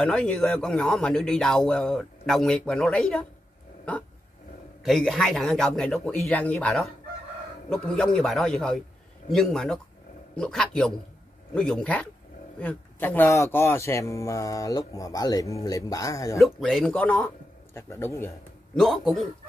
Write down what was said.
Nói như con nhỏ mà nó đi đầu nguyệt mà nó lấy đó, đó thì hai thằng ăn trộm này nó cũng y răng với bà đó, nó cũng giống như bà đó vậy thôi, nhưng mà nó khác dùng, nó dùng khác. Chắc nó có xem lúc mà bả liệm bả hay rồi. Lúc liệm có nó. Chắc là đúng rồi. Nó cũng.